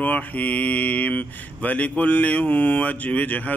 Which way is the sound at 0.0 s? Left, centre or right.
Left.